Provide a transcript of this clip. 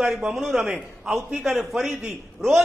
બમણું રમે. આવતીકાલે ફરીથી રોજ.